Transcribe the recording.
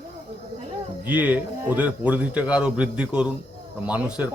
গিয়ে ওদের পরিধিটাকে আরও বৃদ্ধি করুন, মানুষের।